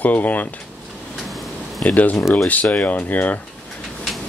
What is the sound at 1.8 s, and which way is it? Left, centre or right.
Speech, left.